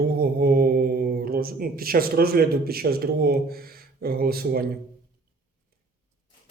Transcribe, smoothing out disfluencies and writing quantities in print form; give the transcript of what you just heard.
Під час розгляду, під час другого голосування.